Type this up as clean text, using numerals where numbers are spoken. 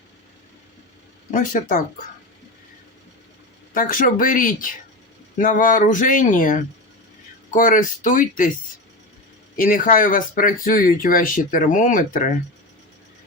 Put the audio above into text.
Ось отак. Так що беріть на вооружение, користуйтесь, і нехай у вас працюють ваші термометри.